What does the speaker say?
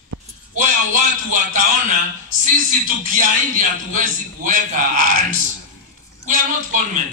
Where watu wataona sisi tukiahidi hatuwezi kuweka ahadi. We are not conmen.